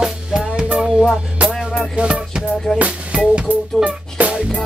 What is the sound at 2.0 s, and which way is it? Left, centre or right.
Music, centre.